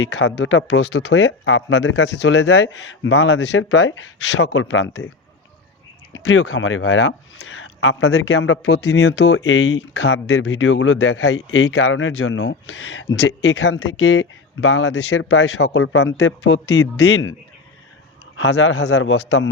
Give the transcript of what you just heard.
এই খাদ্যটা প্রস্তুত হয়ে আপনাদের কাছে চলে যায় বাংলাদেশের প্রায় সকল প্রান্তে। প্রিয় খামারি ভাইরা, আপনাদেরকে আমরা প্রতিনিয়ত এই খাদ্যের ভিডিওগুলো দেখাই এই কারণের জন্য যে এখান থেকে বাংলাদেশের প্রায় সকল প্রান্তে প্রতিদিন হাজার হাজার বস্তা।